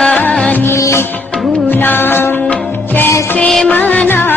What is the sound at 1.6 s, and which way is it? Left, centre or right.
Music, left.